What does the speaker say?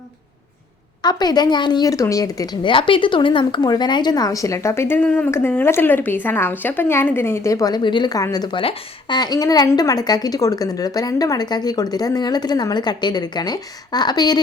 അപ്പോൾ ഇതാ ഞാൻ ഈ ഒരു തുണി എടുത്തിട്ടുണ്ട്. അപ്പോൾ ഇത് തുണി നമുക്ക് മുഴുവനായിട്ടൊന്നും ആവശ്യമില്ല കേട്ടോ. അപ്പോൾ ഇതിൽ നിന്ന് നമുക്ക് നീളത്തിലുള്ളൊരു പീസാണ് ആവശ്യം. അപ്പോൾ ഞാനിതിനെ ഇതേപോലെ വീഡിയോയിൽ കാണുന്നത് പോലെ ഇങ്ങനെ രണ്ട് മടക്കാക്കിയിട്ട് കൊടുക്കുന്നുണ്ട്. അപ്പോൾ രണ്ട് മടക്കാക്കി കൊടുത്തിട്ട് നീളത്തിൽ നമ്മൾ കട്ട് ചെയ്തെടുക്കുകയാണ്. അപ്പോൾ ഈ ഒരു